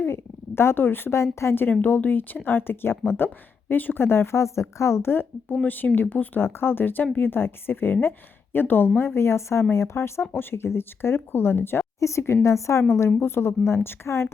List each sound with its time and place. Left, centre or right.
0.0 s a woman's voice: left
11.9 s a woman's voice: left